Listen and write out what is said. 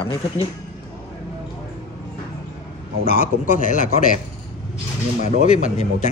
Cảm thấy thích nhất. Màu đỏ cũng có thể là có đẹp, nhưng mà đối với mình thì màu trắng.